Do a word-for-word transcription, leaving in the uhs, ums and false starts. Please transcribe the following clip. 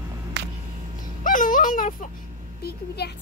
I know I'm gonna fall. Be.